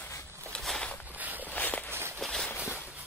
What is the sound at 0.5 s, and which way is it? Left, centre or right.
Walk, centre.